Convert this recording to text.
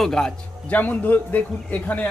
গাছ। যেমন দেখুন এখানে।